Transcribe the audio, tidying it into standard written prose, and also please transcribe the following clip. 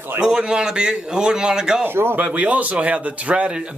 Who wouldn't want to be? Who wouldn't want to go? Sure. But we also have the